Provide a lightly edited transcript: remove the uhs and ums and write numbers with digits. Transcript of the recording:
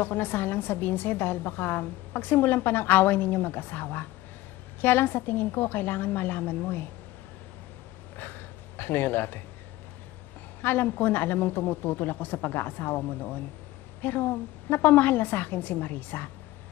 Ako na sanang sabihin sa'yo dahil baka pagsimulan pa ng away ninyo mag-asawa. Kaya lang sa tingin ko, kailangan malaman mo eh. Ano yun, ate? Alam ko na alam mong tumututol ako sa pag-aasawa mo noon. Pero napamahal na sa akin si Marisa.